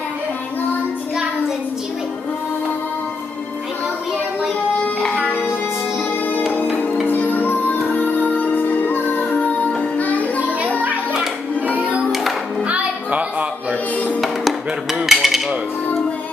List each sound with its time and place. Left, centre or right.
6.5 s music: left
11.7 s music: right
15.0 s a sound: centre